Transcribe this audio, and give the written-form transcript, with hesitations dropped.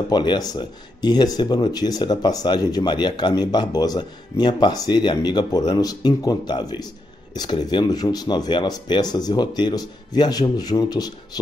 Polessa e recebo a notícia da passagem de Maria Carmen Barbosa, minha parceira e amiga por anos incontáveis. Escrevemos juntos novelas, peças e roteiros, viajamos juntos.